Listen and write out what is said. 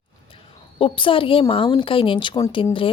ಉಪ್ಸಾರಿಗೆ ಮಾವಿನಕಾಯಿ ನೆಂಚ್ಕೊಂಡು ತಿಂದರೆ.